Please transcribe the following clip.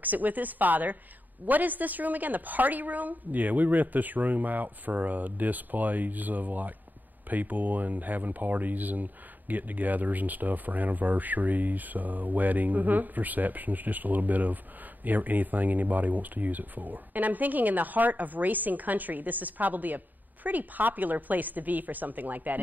It with his father. What is this room again? The party room? Yeah, we rent this room out for displays of like people and having parties and get-togethers and stuff for anniversaries, weddings, receptions, just a little bit of anything anybody wants to use it for. And I'm thinking in the heart of racing country, this is probably a pretty popular place to be for something like that.